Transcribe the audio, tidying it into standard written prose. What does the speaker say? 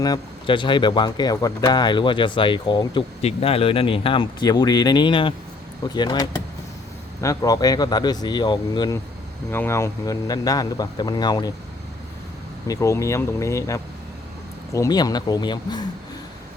นะครับจะใช้แบบวางแก้วก็ได้ หรือว่าจะใส่ของจุกจิกได้เลยนะนี่ห้ามเขี่ยบุหรี่ในนี้นะก็เขียนไว้ นะกรอบแอร์ก็ตัดด้วยสีออกเงินเงาเงาเงินด้านๆหรือเปล่าแต่มันเงานี่ มีโครเมียมตรงนี้นะครับ โครเมียมนะโครเมียม